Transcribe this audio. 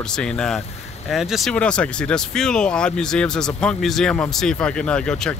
To seeing that. And just see what else I can see. There's a few little odd museums. There's a punk museum. I'm see if I can go check.